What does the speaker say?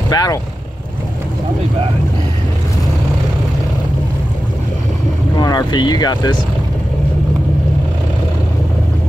Battle. Tell me about it. Come on, RP, you got this.